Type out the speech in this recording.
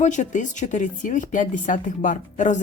Робочий тиск 4,5 бар.